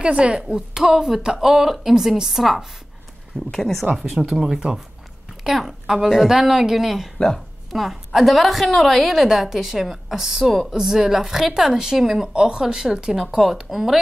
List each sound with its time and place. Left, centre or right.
0.0 s a woman's voice: right
0.7 s speech: centre
3.5 s speech: centre
3.9 s speech: centre
4.5 s a woman's voice: centre
13.4 s speech: centre